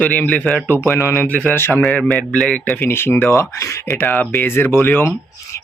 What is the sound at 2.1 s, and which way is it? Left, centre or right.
Speech, centre.